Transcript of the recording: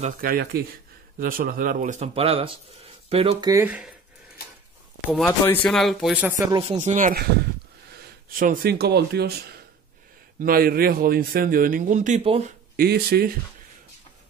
Las que hay aquí, esas son las del árbol, están paradas, pero que como dato adicional podéis hacerlo funcionar. Son 5 voltios, no hay riesgo de incendio de ningún tipo y si